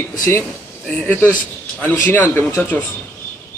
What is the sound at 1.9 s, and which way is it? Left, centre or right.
Speech, left.